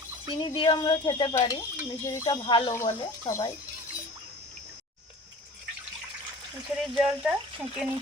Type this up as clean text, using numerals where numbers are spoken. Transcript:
চিনি দিয়ে আমরা খেতে পারি, মিছরিটা ভালো বলে সবাই। মিছরির জলটা ছেঁকে নিচ্ছি।